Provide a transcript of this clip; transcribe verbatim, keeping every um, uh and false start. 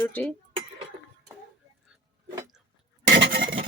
রুটি।